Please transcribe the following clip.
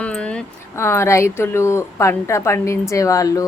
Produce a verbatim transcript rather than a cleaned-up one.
రైతులు పంట పండించే వాళ్ళు.